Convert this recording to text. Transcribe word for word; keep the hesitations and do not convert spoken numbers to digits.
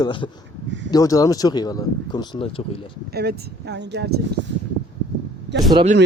Ya hocalarımız çok iyi valla. Konusunda çok iyiler. Evet, yani gerçek. Sorabilir miyim?